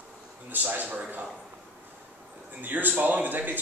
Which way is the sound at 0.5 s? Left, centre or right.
Right.